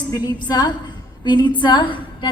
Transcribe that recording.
Dileep sir, Vineeth sir.